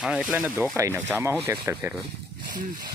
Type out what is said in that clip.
હા, એટલે એને ધોકાઈ નાખશે. આમાં શું ટ્રેક્ટર ફેરવે?